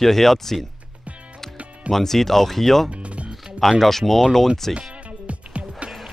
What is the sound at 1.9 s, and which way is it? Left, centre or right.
Speech, centre.